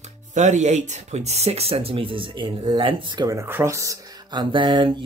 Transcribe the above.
38.6 centimeters in length going across, and then